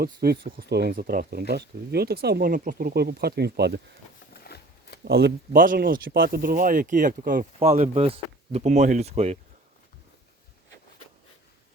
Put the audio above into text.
От стоїть сухостой вон за трактором, бачите? Його так само можна просто рукою попхати, він впаде. Але бажано чіпати дрова, які, як то кажуть, впали без допомоги людської.